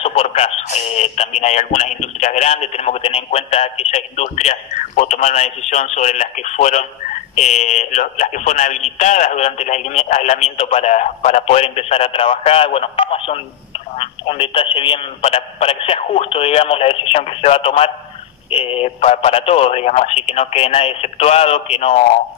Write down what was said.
Por caso. También hay algunas industrias grandes, tenemos que tener en cuenta aquellas industrias o tomar una decisión sobre las que fueron habilitadas durante el aislamiento para poder empezar a trabajar. Bueno, vamos a hacer un detalle bien para que sea justo, digamos, la decisión que se va a tomar para todos, digamos, así que no quede nadie exceptuado, que no.